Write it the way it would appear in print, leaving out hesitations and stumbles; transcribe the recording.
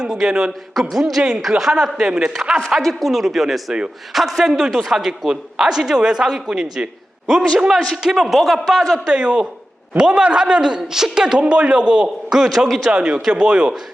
대한민국에는 그 문재인 그 하나 때문에 다 사기꾼으로 변했어요. 학생들도 사기꾼. 아시죠? 왜 사기꾼인지. 음식만 시키면 뭐가 빠졌대요. 뭐만 하면 쉽게 돈 벌려고 그 저기 있잖아요. 그게 뭐요?